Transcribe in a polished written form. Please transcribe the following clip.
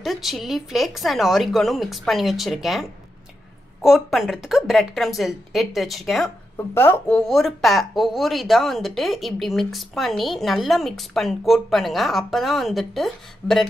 Chilli flakes and ஆரிகோனும் mix பண்ணி வச்சுருக்கேன். Code பண்ணுறதுக்கு பிரெட் க்ரம்ஸ் எடுத்து வச்சுருக்கேன். இப்போ ஒவ்வொரு இதாக வந்துட்டு இப்படி மிக்ஸ் பண்ணி நல்லா மிக்ஸ் பண்ணி கோட் பண்ணுங்கள். அப்போ தான் வந்துட்டு பிரெட்